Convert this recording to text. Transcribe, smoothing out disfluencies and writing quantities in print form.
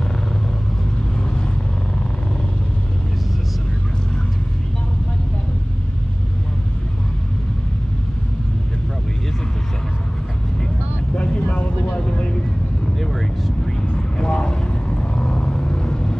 This is a center gravity 2 feet. That was much better. It probably isn't the center of gravity. Thank you, Malibu Wagon Lady. They were extremely heavy. Wow.